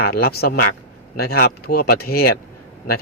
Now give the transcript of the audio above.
าศรับสมัครนะครับทั่วประเทศ